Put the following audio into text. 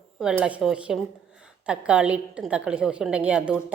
വെള്ള ശോശയും തക്കാളി ശോശ ഉണ്ടെങ്കിൽ അതും.